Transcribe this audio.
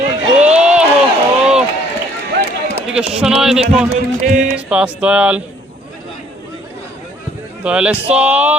ও হো হো, এদিকে শোনায় দেখুন পাস দয়াল, দয়ালের শট।